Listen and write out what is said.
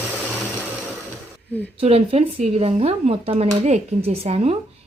చూడండి ఫ్రెండ్స్, ఈ విధంగా మొత్తం అనేది ఎక్కించేసాను.